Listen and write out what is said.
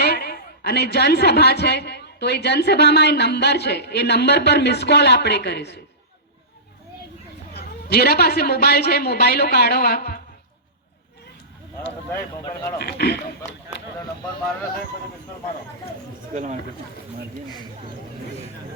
અને જનસભા છે, તો એ જનસભામાં એ નંબર છે, એ નંબર પર મિસ કોલ આપણે કરીશું. જેના પાસે મોબાઈલ છે, મોબાઈલો કાઢો આપ. નંબર મારેલો છે, પછી મિસ કોલ મારો.